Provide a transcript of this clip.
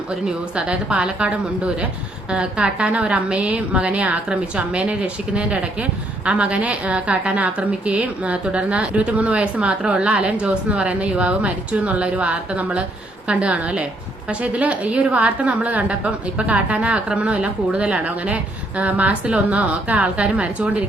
ഒരു ന്യൂസ്, അതായത് പാലക്കാട് മുണ്ടൂര് കാട്ടാന ഒരു അമ്മയെയും മകനെയും ആക്രമിച്ചു. അമ്മേനെ രക്ഷിക്കുന്നതിന്റെ ഇടയ്ക്ക് ആ മകനെ കാട്ടാന ആക്രമിക്കുകയും തുടർന്ന് 23 വയസ്സ് മാത്രമുള്ള അലൻ ജോസ് എന്ന് പറയുന്ന യുവാവ് മരിച്ചു എന്നുള്ള ഒരു വാർത്ത നമ്മൾ കണ്ടു കാണും അല്ലേ. പക്ഷെ ഇതിൽ ഈ ഒരു വാർത്ത നമ്മൾ കണ്ടപ്പം ഇപ്പൊ കാട്ടാന ആക്രമണം എല്ലാം കൂടുതലാണ്. അങ്ങനെ മാസത്തിലൊന്നോ ഒക്കെ ആൾക്കാർ മരിച്ചുകൊണ്ടിരിക്കുന്ന.